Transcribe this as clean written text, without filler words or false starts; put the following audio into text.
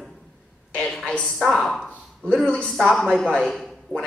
And I stopped, literally stopped my bike when